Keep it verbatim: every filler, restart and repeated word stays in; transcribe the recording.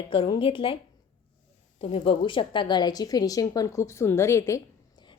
करून घेतलाय. तुम्ही बघू शकता, गळ्याची फिनिशिंग पण खूप सुंदर येते.